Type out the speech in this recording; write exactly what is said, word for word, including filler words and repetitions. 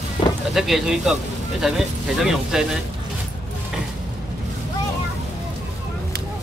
这鸡腿卷，你啥物？摕啥物用煎的？